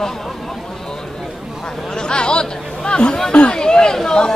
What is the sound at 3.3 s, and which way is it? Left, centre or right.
Speech, left.